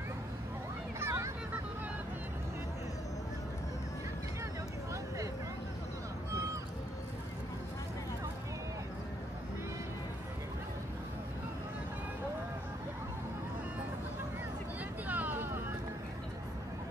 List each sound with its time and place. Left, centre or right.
0.9 s vehicle: right
15.0 s vehicle: right